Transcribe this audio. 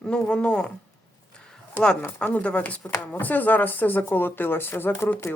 Ну, воно. Ладно, а ну давайте спитаємо. Це зараз все заколотилося, закрутилося.